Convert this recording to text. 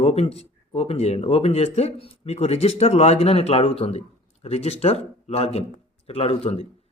Open చేయండి. Open చేస్తే మీకు రిజిస్టర్ లాగిన్ అని ఇట్లా అడుగుతుంది. రిజిస్టర్ లాగిన్ ఇట్లా అడుగుతుంది.